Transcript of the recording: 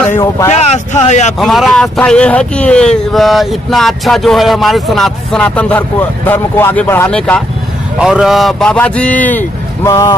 नहीं हो पाया। क्या आस्था है आपकी? हमारा आस्था ये है कि इतना अच्छा जो है हमारे सनातन धर्म को आगे बढ़ाने का, और बाबा जी।